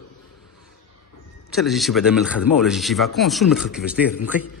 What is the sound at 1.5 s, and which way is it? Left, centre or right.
Speech, centre.